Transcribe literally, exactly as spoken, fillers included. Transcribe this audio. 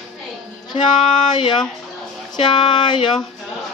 加油，加油！